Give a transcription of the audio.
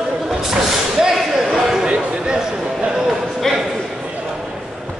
Sehr schön.